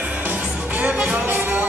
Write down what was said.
So give yourself.